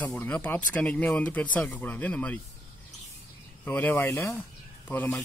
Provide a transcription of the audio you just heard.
போடுங்க. பாப்ஸ்க்கு என்றைக்குமே வந்து பெருசாக இருக்கக்கூடாது. இந்த மாதிரி ஒரே வாயில் போடுற மாதிரி.